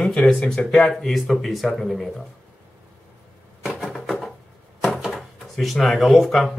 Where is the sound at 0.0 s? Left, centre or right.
Centre.